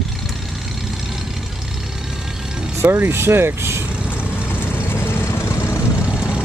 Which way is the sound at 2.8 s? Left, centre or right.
Right.